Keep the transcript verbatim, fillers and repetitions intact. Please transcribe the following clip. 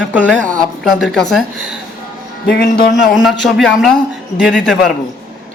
করলে আপনাদের কাছে বিভিন্ন ধরনের ওনার ছবি আমরা দিয়ে দিতে পারবো।